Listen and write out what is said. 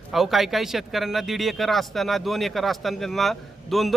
अहो, काही काही शेतकऱ्यांना 1.5 एकर असताना, 2 एकर असताना त्यांना दोन